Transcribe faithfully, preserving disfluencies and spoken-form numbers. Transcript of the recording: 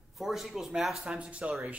Force equals mass times acceleration.